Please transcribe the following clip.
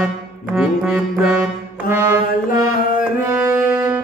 गोविंदा आला रे.